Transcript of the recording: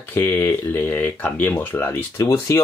Que le cambiemos la distribución.